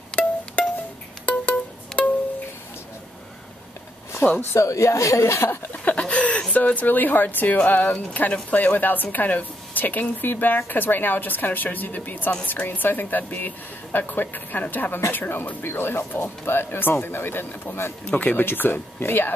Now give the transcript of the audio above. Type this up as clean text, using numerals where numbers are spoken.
Close. So yeah. So it's really hard to kind of play it without some kind of ticking feedback, because right now it just kind of shows you the beats on the screen. So I think that'd be a quick kind of to have a metronome would be really helpful, but it was something that we didn't implement immediately. Okay, but you could. Yeah. Yeah.